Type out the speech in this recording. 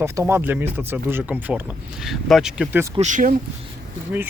Автомат для міста це дуже комфортно. Датчики тиску шин. Підмічу.